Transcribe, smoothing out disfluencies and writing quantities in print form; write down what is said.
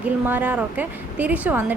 അഖിൽ മാരാരൊക്കെ തിരിച്ചു വന്നിട്ട്.